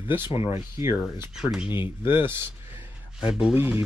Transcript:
This one right here is pretty neat. This, I believe,